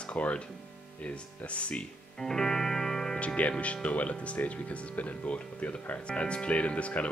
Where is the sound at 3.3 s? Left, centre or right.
Left.